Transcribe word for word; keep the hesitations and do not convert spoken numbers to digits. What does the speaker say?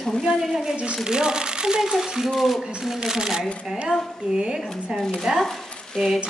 정면을 향해 주시고요. 한 발짝 뒤로 가시는 게 더 나을까요? 예, 감사합니다. 네.